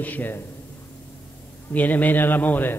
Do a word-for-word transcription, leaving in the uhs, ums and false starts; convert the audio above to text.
Viene meno l'amore.